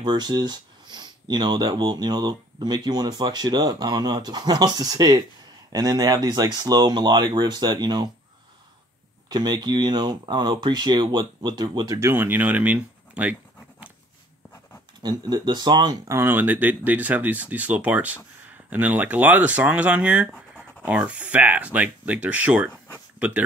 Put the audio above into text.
Verses, you know, that will, you know, they'll make you want to fuck shit up. I don't know how else to say it. And then they have these like slow melodic riffs that, you know, can make you, you know, I don't know, appreciate what they're doing. You know what I mean? Like, and the song, I don't know, and they just have these slow parts. And then like a lot of the songs on here are fast, like they're short, but they're